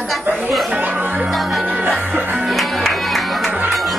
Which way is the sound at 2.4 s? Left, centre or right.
Centre.